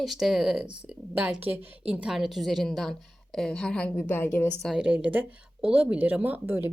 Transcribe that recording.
İşte belki internet üzerinden herhangi bir belge vesaireyle de olabilir ama böyle.